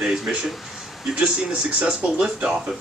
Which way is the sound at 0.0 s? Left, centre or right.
Centre.